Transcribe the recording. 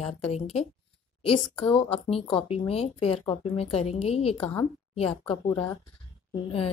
करेंगे। इसको अपनी कॉपी में, फेयर कॉपी में करेंगे ये काम। ये आपका पूरा।